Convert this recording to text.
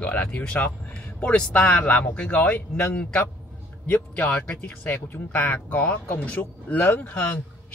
Gọi là thiếu sót. Polestar là một cái gói nâng cấp giúp cho cái chiếc xe của chúng ta có công suất lớn hơn.